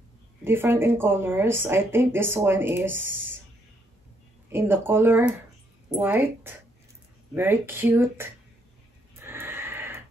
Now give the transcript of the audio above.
Different in colors. I think this one is in the color white. Very cute.